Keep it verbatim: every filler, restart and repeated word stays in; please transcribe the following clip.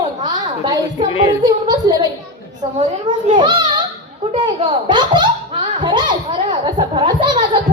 हा. बाई, समोरच येऊन बसले बाई. समोर येऊन बसले? हा. कुठे आहे ग? दाखव. हा. खरंच? खरंच. कसा भरोसा आहे माझा.